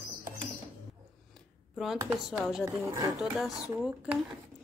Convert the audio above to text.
Pronto, pessoal, já derreteu todo o açúcar.